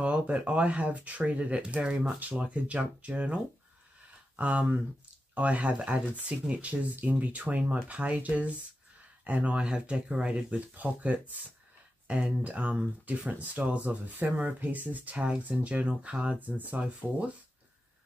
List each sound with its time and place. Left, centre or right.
0.0 s speech: right
4.4 s speech: right